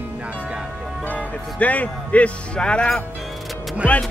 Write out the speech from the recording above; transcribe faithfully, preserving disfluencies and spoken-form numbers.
And today is shout out Monday.